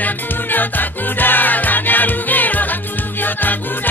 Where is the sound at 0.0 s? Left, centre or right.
Left.